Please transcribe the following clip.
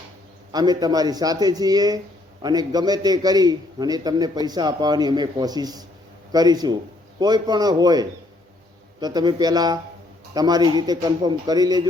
અમે તમારી સાથે છીએ અને ગમે તે કરી અને તમને પૈસા અપાવવાની અમે કોશિશ કરીશું. કોઈ પણ હોય તો તમે પહેલાં તમારી રીતે કન્ફર્મ કરી લેજો.